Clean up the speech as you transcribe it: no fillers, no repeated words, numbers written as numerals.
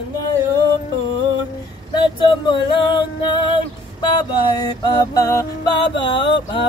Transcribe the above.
Yo natombolanga baba e baba baba o baba.